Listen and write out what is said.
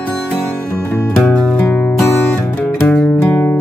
(no speech)